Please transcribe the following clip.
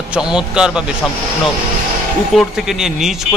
চমৎকারভাবে সম্পূর্ণ উপর থেকে নিয়ে নিচ।